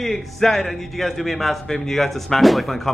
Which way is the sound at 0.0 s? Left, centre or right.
Centre.